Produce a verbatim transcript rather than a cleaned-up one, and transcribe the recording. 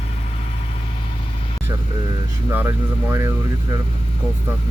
Arkadaşlar, e, şimdi aracımızı muayeneye doğru götürelim. Cold start.